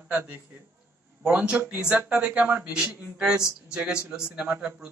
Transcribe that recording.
দেখে, বরঞ্চ টিজারটা দেখে আমার বেশি ইন্টারেস্ট জেগেছিল সিনেমাটার প্রতি।